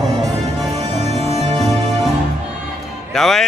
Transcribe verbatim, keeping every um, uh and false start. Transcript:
Давай.